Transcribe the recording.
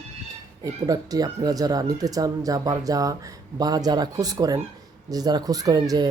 এই প্রোডাক্টটি আপনারা যারা নিতে চান, বা যারা খোঁজ করেন যে।